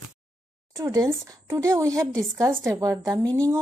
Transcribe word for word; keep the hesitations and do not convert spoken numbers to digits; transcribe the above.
Students, today we have discussed about the meaning.